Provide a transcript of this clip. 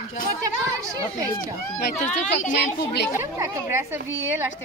Poate apare și el pe aici. Mai târziu, că acum e în public. Dacă vrea să vie, el.